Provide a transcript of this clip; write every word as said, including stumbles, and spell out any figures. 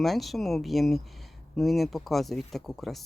Меншому об'ємі, ну і не показують таку красу.